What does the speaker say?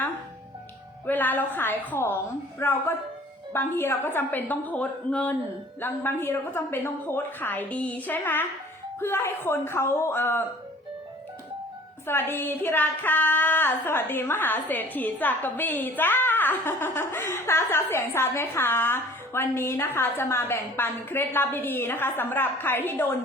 เวลาเราขายของเราก็ บางทีเราก็จำเป็นต้องโพสต์เงินบางทีเราก็จำเป็นต้องโพสต์ขายดีใช่ไหมเพื่อให้คนเขา สวัสดีพี่รัฐค่ะ สวัสดีมหาเศรษฐีจากกระบี่จ้า ถ้าชัดเสียงชัดไหมคะ วันนี้นะคะจะมาแบ่งปันเคล็ดลับดีๆนะคะสำหรับใครที่โดน